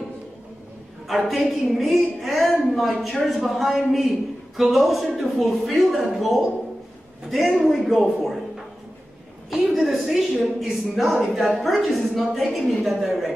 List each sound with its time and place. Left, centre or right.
1.0 s a woman's voice: centre
9.5 s a woman's voice: centre